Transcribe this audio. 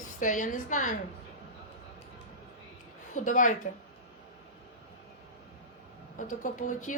Все, я не знаю. Фу, давайте. Отако полетіло.